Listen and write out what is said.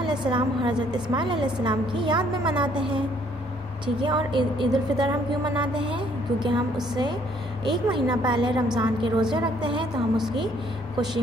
अलैहिस्सलाम और हज़रत इस्माइल अलैहिस्सलाम की याद में मनाते हैं। ठीक है, और ईद उल फ़ितर हम क्यों मनाते हैं? क्योंकि हम उससे एक महीना पहले रमज़ान के रोज़े रखते हैं, तो हम उसकी खुशी।